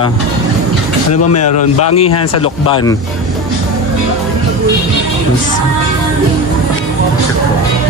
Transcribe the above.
Ano ba meron? Bangihan sa Lucban. Yes.